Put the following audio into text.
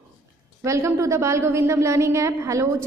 Welcome to the Balgovindam Learning App. Hello.